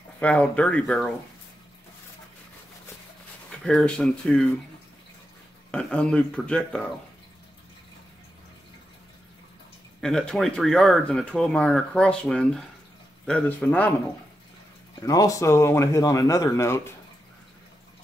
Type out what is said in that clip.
Foul dirty barrel comparison to an unlubed projectile. And at 23 yards and a 12 mile an hour crosswind, that is phenomenal. And also, I want to hit on another note.